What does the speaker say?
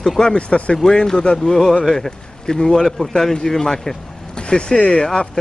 Questo qua mi sta seguendo da 2 ore che mi vuole portare in giro in macchina. Se after.